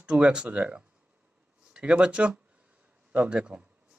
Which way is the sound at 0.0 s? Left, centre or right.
Centre.